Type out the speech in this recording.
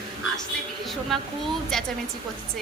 আসতে বিলি সোনা খুব চেঁচামেচি করছে।